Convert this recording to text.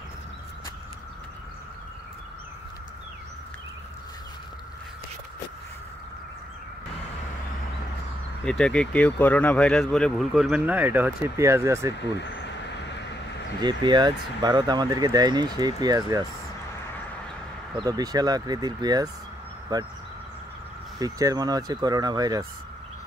এটাকে কেউ corona virus বলে ভুল করবেন না, এটা হচ্ছে পেঁয়াজ গাছের ফুল। যে পেঁয়াজ ভারত আমাদেরকে দেয়নি সেই পেঁয়াজ গাছ। কত বিশাল আকৃতির পেঁয়াজ, বাট পিকচার মনে হচ্ছে করোনা ভাইরাস।